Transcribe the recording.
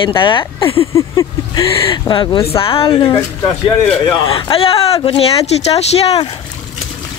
Tới mà cũng xa luôn. Ây da, của nhà chị cho xe.